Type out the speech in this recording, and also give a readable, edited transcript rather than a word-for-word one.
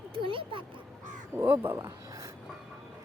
ধনে পাতা। ও বাবা।